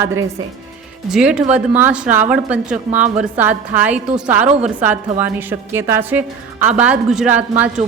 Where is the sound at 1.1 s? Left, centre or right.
Centre.